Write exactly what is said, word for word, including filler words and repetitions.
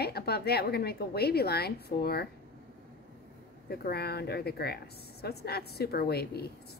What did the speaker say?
Okay, above that, we're gonna make a wavy line for the ground or the grass. So it's not super wavy. It's